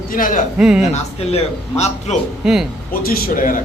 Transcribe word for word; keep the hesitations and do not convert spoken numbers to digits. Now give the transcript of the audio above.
তিন হাজার। হুম, হুম। আজকে মাত্র হুম পঁচিশশো টাকা।